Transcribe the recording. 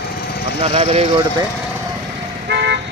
अपना रायबरेली रोड पे।